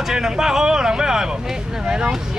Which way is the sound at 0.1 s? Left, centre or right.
Centre.